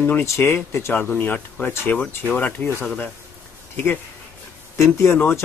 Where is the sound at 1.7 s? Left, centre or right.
Left.